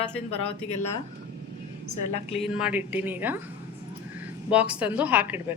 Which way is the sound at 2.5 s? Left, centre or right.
Centre.